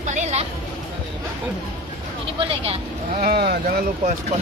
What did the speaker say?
Boleh lah. Ini boleh kah? Jangan lupa.